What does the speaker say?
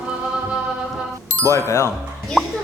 뭐 할까요? 유튜브.